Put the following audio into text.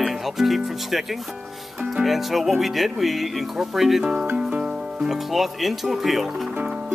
It helps keep from sticking. And so what we did, we incorporated a cloth into a peel.